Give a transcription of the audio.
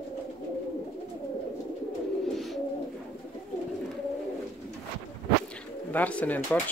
Dar să ne întoarcem.